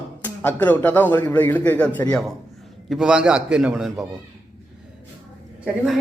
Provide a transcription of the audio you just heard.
அக்கில் விட்டால் தான் உங்களுக்கு இவ்வளோ இழுக்க இழுக்க அது சரியாகும். இப்போ வாங்க, அக்கு என்ன பண்ணுதுன்னு பார்ப்போம். சரி.